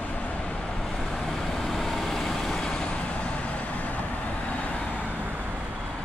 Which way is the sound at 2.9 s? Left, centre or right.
Left.